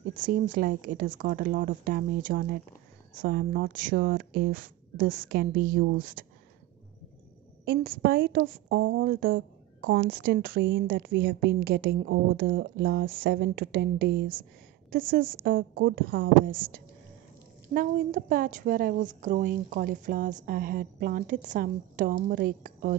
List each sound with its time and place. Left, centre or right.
0.2 s a woman's voice: right
7.6 s a woman's voice: right